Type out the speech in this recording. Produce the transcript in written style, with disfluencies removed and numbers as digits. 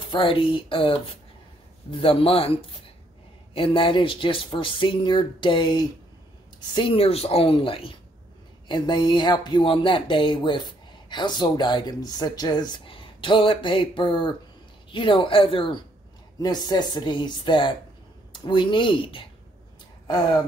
Friday of the month, and that is just for senior day, seniors only. And they help you on that day with household items such as toilet paper, you know, other necessities that we need.